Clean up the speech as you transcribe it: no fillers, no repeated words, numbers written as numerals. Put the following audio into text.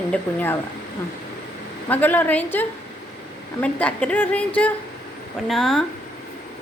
എന്റെ കുഞ്ഞാവ. മകൾ ഉറങ്ങിച്ചോ? അമ്മ തക്കര ഉറങ്ങിച്ചോ പൊന്നാ?